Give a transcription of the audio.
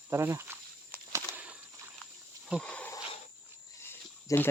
Tara na. Oh. Diyan.